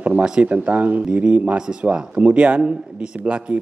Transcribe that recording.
Informasi tentang diri mahasiswa. Kemudian di sebelah kiri.